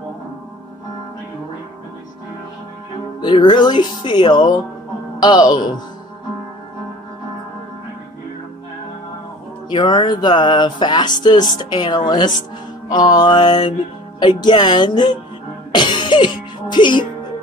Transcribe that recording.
They really feel, oh, you're the fastest analyst on, again, P.